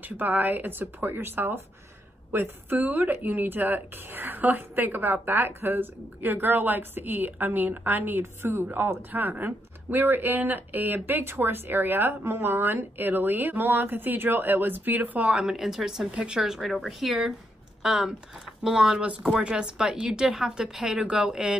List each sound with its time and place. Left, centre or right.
0.0 s speech: right
15.3 s speech: centre
16.1 s speech: centre
16.3 s speech: centre